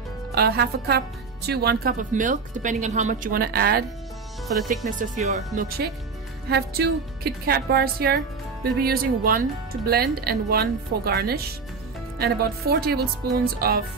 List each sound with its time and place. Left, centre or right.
0.3 s a woman's voice: right